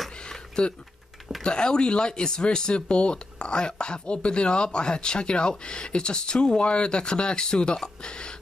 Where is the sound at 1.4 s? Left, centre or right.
Left.